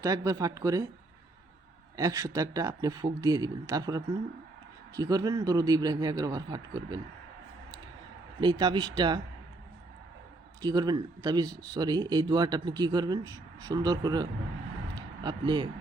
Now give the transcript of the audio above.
একবার পাঠ করে 101টা আপনি ফুঁক দিয়ে দিবেন। তারপর আপনি কি করবেন, দরুদ ইব্রাহিম 11 বার পাঠ করবেন। আপনি এই তাবিজটা কি করবেন, তাবিজ সরি এই দোয়াটা আপনি কি করবেন, সুন্দর করে আপনি।